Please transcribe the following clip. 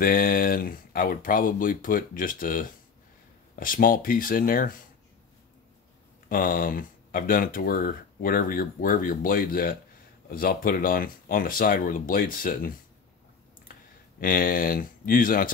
Then I would probably put just a small piece in there. I've done it to where wherever your blade's at, is I'll put it on the side where the blade's sitting. And usually on